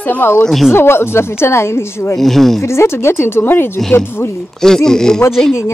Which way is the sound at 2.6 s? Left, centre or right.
Left.